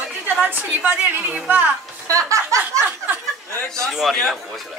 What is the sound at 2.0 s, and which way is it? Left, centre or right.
Music, right.